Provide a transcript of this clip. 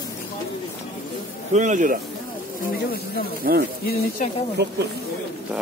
Ko'ngilga jo'ra. Kimniki bu, sizdanmi? Yili necha aka bu? 9.